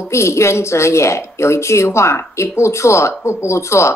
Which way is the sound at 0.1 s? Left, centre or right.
Left.